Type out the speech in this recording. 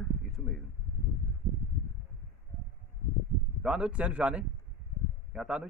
Isso mesmo. Tá anoitecendo já, né? Já tá anoitecendo.